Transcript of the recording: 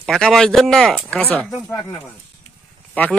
পাকা বাঁশ দেন না কাঁচা? একদম পাকনা বাঁশ। পাকনা।